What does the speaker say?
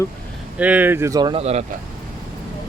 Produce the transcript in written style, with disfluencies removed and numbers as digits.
এই যে ঝর্ণা ধারাটা।